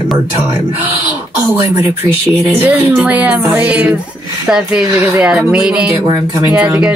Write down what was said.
Hard time. Oh, I would appreciate it. Didn't Liam leave Steffy's because he had a meeting? Get where I'm coming from. He had to go.